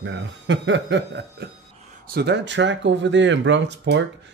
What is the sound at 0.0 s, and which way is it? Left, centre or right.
Speech, right.